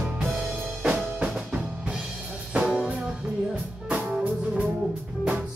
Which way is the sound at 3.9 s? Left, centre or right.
Right.